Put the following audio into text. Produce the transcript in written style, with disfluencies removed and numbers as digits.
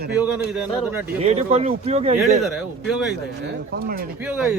ಉಪಯೋಗನೂ ಇದೆ ಅನ್ನೋದನ್ನ radio colony ಉಪಯೋಗ ಇದೆ. ಹೇಳಿದ್ದಾರೆ, ಉಪಯೋಗ ಇದೆ, ಉಪಯೋಗ.